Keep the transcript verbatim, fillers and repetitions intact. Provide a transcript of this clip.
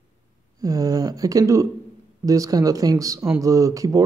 Uh, I can do these kind of things on the keyboard.